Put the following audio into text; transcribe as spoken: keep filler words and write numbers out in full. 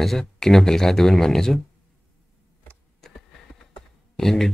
छ, किन फेल खायो त्यो पनि भन्ने छु। यहाँनिर।